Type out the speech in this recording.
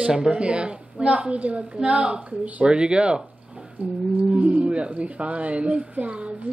December? Yeah. What if we do a girl cruise? Where'd you go? Ooh, that would be fun. With